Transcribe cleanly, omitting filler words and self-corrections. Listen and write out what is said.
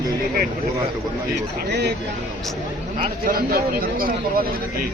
ನಮ್ಮ ಹೋರಾಟವನ್ನು ಇವತ್ತು ಪ್ರತಿಜ್ಞೆಯನ್ನು ನಾವು ಮಾಡಿದ್ದೀವಿ.